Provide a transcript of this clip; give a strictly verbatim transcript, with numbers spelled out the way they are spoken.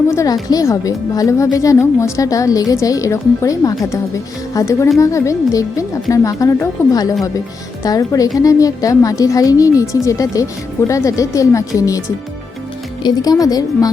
মতো রাখলেই হবে। ভালোভাবে যেন মশলাটা লেগে যায় এরকম করেই মাখাতে হবে। হাতে করে মাখাবেন, দেখবেন আপনার মাখানোটাও খুব ভালো হবে। তারপর এখানে আমি একটা মাটির হাঁড়ি নিয়ে নিয়েছি, যেটাতে গোটাটাতে তেল মাখিয়ে নিয়েছি। এদিকে আমাদের।